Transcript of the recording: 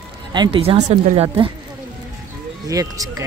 Entry जहाँ से अंदर जाते हैं ये।